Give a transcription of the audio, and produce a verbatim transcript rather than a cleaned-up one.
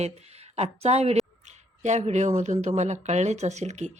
आजचा व्हिडिओ, या व्हिडिओमधून तुम्हाला कळलेच असेल की.